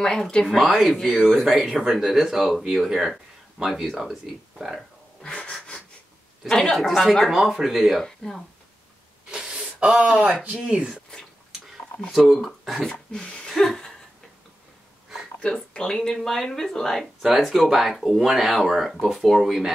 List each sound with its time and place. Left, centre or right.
0.3 s speech: centre
0.6 s speech: centre
3.9 s speech: centre
5.2 s wheeze: centre
6.5 s speech: centre
8.0 s speech: centre
9.5 s a sound: right
10.4 s speech: right
12.1 s speech: centre
12.8 s speech: centre
13.7 s laughter: centre
15.4 s speech: centre